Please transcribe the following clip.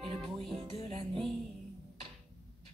Et le bruit de la nuit.